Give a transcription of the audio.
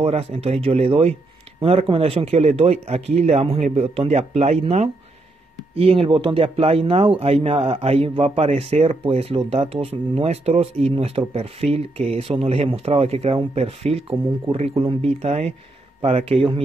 Horas. Entonces yo le doy una recomendación que yo les doy, aquí le damos en el botón de Apply Now y en el botón de Apply Now ahí va a aparecer pues los datos nuestros y nuestro perfil, que eso no les he mostrado. Hay que crear un perfil como un currículum vitae para que ellos.